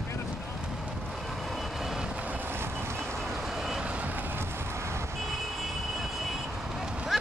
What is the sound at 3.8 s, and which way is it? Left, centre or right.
Vehicle, right.